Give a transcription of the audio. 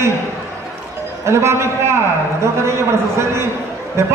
Ahí le va, mija, con todo cariño para Suseli. De